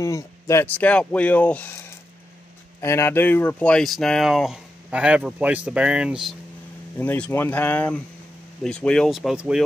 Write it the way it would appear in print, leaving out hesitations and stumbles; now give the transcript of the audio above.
That Scout wheel, and I do replace now, I have replaced the bearings in these one time, these wheels, both wheels.